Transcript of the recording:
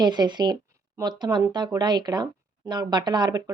చేసేసి మొత్తం అంతా కూడా ఇక్కడ నాకు బట్టలు ఆరబెట్టుకోవడం.